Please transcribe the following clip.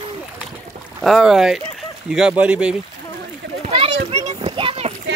All right. You got Buddy, baby? Buddy, bring us together.